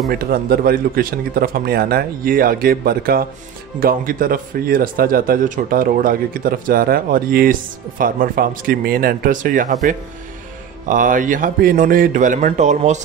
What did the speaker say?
Metre अंदर वाली location की तरफ हमने आना है। ये आगे बरका गांव की तरफ ये रास्ता जाता है, जो छोटा रोड आगे की तरफ जा रहा है, और ये इस फार्मर फार्म्स की मेन एंट्रेंस है। यहाँ पे इन्होंने डेवलपमेंट ऑलमोस्ट।